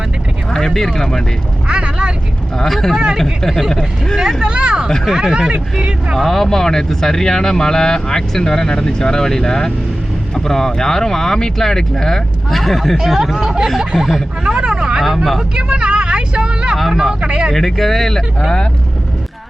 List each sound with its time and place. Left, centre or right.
0.5 s speech: centre
1.6 s vehicle: right
2.6 s speech: centre
4.2 s speech: centre
5.0 s speech: centre
5.3 s speech: centre
6.1 s speech: centre
13.0 s speech: centre
14.4 s speech: centre
15.0 s speech: centre
15.5 s vehicle: right
16.7 s speech: centre
17.2 s speech: right
17.5 s speech: centre